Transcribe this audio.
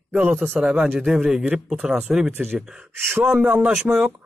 Galatasaray bence devreye girip bu transferi bitirecek. Şu an bir anlaşma yok.